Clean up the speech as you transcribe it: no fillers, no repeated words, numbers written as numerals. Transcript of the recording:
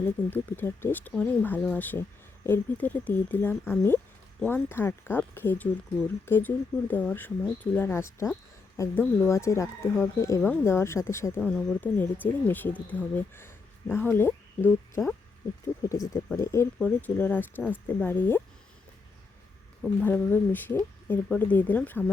কিন্তু পিঠার টেস্ট অনেক ভালো আসে। এর ভিতরে দিয়ে দিলাম আমি 1/3 কাপ খেজুর গুড়। খেজুর গুড় দেওয়ার সময় চুলার আঁচটা একদম লো আঁচে রাখতে হবে এবং দেওয়ার সাথে সাথে অনবরত নেড়েচেড়ে মিশিয়ে দিতে হবে, না হলে দুধটা একটু ফেটে যেতে পারে। এরপরে চুলার আঁচটা আস্তে বাড়িয়ে খুব ভালোভাবে মিশিয়ে এরপরে দিয়ে দিলাম সামান্য।